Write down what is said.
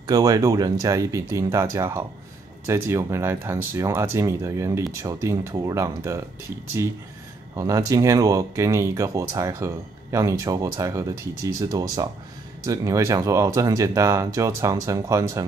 各位路人甲乙丙丁，大家好。这集我们来谈使用阿基米德原理求定土壤的体积。好，那今天我给你一个火柴盒，要你求火柴盒的体积是多少？这你会想说，哦，这很简单啊，就长乘宽乘。